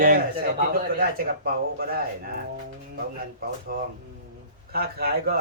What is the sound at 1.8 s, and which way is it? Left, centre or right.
Speech, right.